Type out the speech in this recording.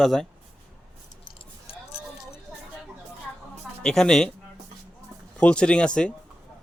যায়। এখানে ফুল সিটিং আছে।